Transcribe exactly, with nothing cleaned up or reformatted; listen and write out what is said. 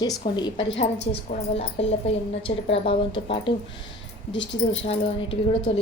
చేసుకోండి. ఈ పరిహారం చేసుకోవడం వల్ల పిల్లలపై ఉన్న చెడు ప్రభావంతో పాటు దిష్టి దోషాలు అనేటివి కూడా తొలగి.